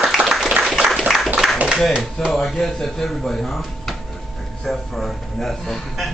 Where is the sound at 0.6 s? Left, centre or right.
Centre.